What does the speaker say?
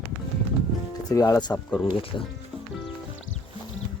त्याचं बी आळं साफ करून घेतलं.